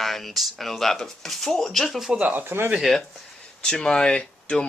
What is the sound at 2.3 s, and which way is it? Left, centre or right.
Speech, right.